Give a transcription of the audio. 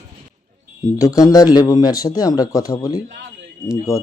দোকানদার লেবু মিয়ার সাথে আমরা কথা বলি। গত।